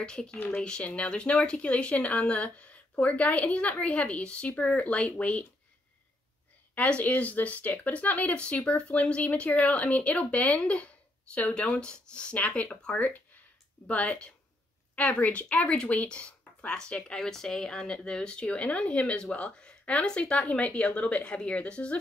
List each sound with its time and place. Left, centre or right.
0.0 s speech: centre
6.7 s speech: left